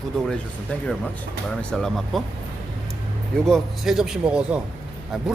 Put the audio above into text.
구독을 해주셨으면 thank you very much. Maraming salamat po. 요거 세 접시 먹어서 아, 물.